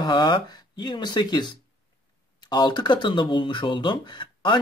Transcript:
Daha 28. 6 katında bulmuş oldum.